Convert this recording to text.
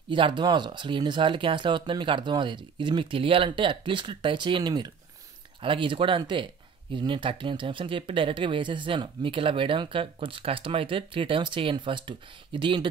ఇది అర్థం అవ్వదు అసలు ఎన్నిసార్లు క్యాన్సిల్ అవుతుందో మీకు అర్థం అవ్వదు. ఇది మీకు తెలియాలంటే at least try చేయండి మీరు. అలాగే ఇది కూడా అంతే, ఇది నేను 39 టైమ్స్ అని చెప్పి డైరెక్ట్గా వేసేసాను. మీకు ఇలా వేయడం కొంచెం కష్టమైతే 3 టైమ్స్ చేయండి ఫస్ట్. ఇది ఇంటూ.